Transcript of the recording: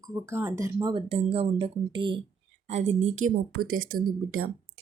ఎక్కువగా ధర్మబద్ధంగా ఉండకుంటే అది నీకే ముప్పు తెస్తుంది బిడ్డ.